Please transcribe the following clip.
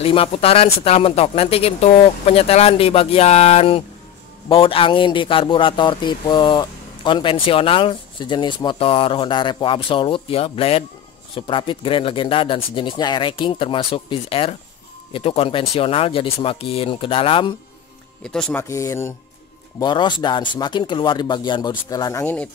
5 putaran setelah mentok. Nanti untuk penyetelan di bagian baut angin di karburator tipe konvensional sejenis motor Honda Revo Absolute ya, Blade, Suprafit, Grand Legenda dan sejenisnya, RX-King termasuk Piz R, itu konvensional. Jadi semakin ke dalam itu semakin boros dan semakin keluar di bagian baut setelan angin.